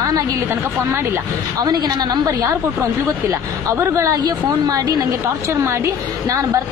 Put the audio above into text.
ನಾನಾಗಿ ಇಲ್ಲಿ ತನಕ ಫೋನ್ ಮಾಡಿಲ್ಲ. ಅವನಿಗೆ ನನ್ನ ನಂಬರ್ ಯಾರು ಕೊಟ್ಟರು ಅಂತಲೂ ಗೊತ್ತಿಲ್ಲ. ಅವರುಗಳಾಗಿಯೇ ಫೋನ್ ಮಾಡಿ ನನಗೆ ಟಾರ್ಚರ್ ಮಾಡಿ ನಾನು.